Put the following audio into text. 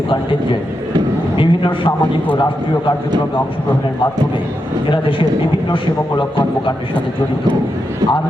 Contingent. বিভিন্ন সামাজিক ও রাষ্ট্রীয় কার্যক্রমে অংশগ্রহণের মাধ্যমে এরা দেশের বিভিন্ন সেবামূলক কর্মকাণ্ডের সাথে জড়িত। আর্মি।